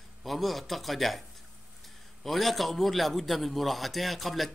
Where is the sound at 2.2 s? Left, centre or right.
Centre.